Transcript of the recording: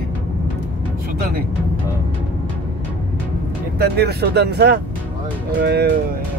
Sudan eh. Ita near Sudan sa. Ay.